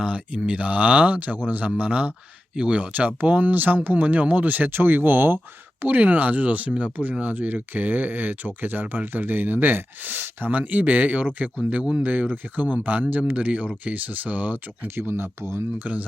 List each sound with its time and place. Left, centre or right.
0.0 s speech: centre; by 14.8 s right
14.8 s speech: right
15.8 s speech: right